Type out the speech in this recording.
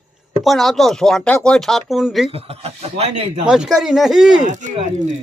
પણ આ તો સોટે કોઈ થતું નથી. કોઈ નહીં. મશ્કરી નહીં. સાચી વાત છે.